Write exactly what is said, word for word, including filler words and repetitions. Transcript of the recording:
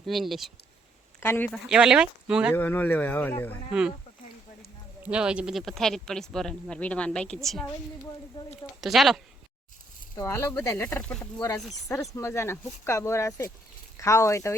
વીણ લઈશું. કાનવી, એવા લેવાય મોંઘા? એવા ન લેવાય, આવા લેવાય. હમ જો હજી બધી પથારી જ પડીશ બોરાની, મારે વીણવાનું બાકી જ છે. તો ચાલો, તો હાલો બધા લટર પટર બોરા છે, સરસ મજાના હુક્કા બોરા છે. ખાવા હોય તો.